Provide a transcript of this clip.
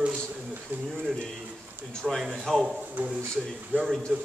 And the community in trying to help what is a very difficult.